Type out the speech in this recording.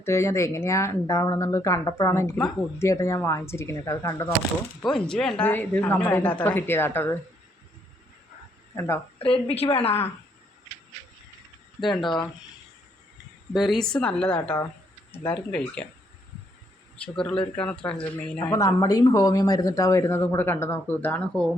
ഇട്ട് കഴിഞ്ഞാൽ അത് എങ്ങനെയാണ് ഉണ്ടാവണമെന്നുള്ളത് കണ്ടപ്പോഴാണ് എനിക്കൊരു കൊതിയായിട്ട് ഞാൻ വാങ്ങിച്ചിരിക്കുന്നത് കേട്ടോ. അത് കണ്ടു നോക്കൂ. ഇപ്പോൾ ഇഞ്ചി വേണ്ട. ഇത് നമ്മുടെ ഇപ്പോൾ കിട്ടിയതാട്ടത്. കണ്ടോ? റെഡ്ബിക്ക് വേണോ? ഇത് കണ്ടോ, ബെറീസ് നല്ലതാട്ടോ, എല്ലാവർക്കും കഴിക്കാം. ഷുഗറുള്ളവർക്കാണ് അത്ര മെയിൻ. അപ്പോൾ നമ്മുടെയും ഹോമിയോ മരുന്നിട്ടാ വരുന്നതും കൂടെ കണ്ടു നോക്കൂ. ഇതാണ്.